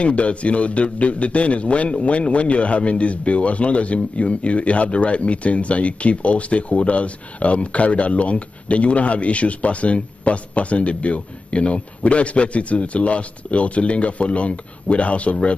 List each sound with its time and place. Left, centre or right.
0.0 s a man's voice: left